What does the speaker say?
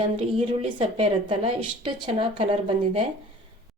ಅಂದರೆ ಈರುಳ್ಳಿ ಸಪ್ಪೆ ಇರುತ್ತಲ್ಲ, ಇಷ್ಟು ಚೆನ್ನಾಗಿ ಕಲರ್ ಬಂದಿದೆ.